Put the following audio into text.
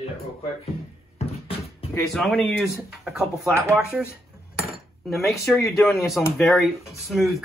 Do that real quick. Okay, so I'm gonna use a couple flat washers. Now make sure you're doing this on very smooth